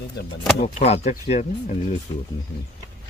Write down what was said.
บ่พลาดจักเที่ยนะ อันนี้สูตรนี่